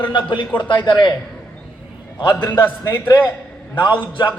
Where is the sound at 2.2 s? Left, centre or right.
Centre.